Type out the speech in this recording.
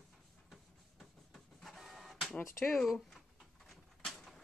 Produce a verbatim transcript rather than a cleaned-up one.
That's two.